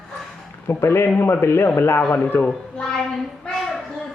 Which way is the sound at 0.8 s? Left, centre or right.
Left.